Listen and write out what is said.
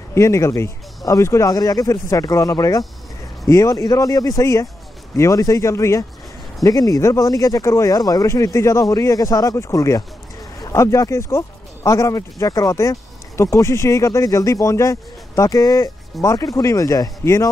ये निकल गई। अब इसको आगरा जाके फिर से सेट करवाना पड़ेगा। ये वाली इधर वाली अभी सही है, ये वाली सही चल रही है, लेकिन इधर पता नहीं क्या चक्कर हुआ यार, वाइब्रेशन इतनी ज़्यादा हो रही है कि सारा कुछ खुल गया। अब जाके इसको आगरा में चेक करवाते हैं। तो कोशिश यही करते हैं कि जल्दी पहुंच जाएं ताकि मार्केट खुली मिल जाए, ये ना।